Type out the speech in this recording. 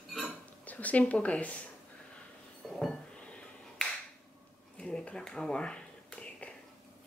So simple, guys. Then we crack our egg.